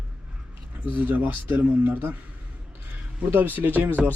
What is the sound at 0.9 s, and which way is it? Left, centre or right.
Speech, right.